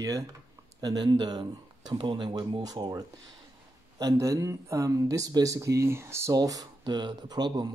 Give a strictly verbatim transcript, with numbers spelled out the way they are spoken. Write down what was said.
Here, and then the component will move forward. And then um, this basically solve the, the problem.